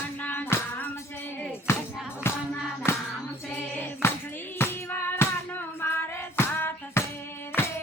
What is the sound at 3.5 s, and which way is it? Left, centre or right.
Music, left.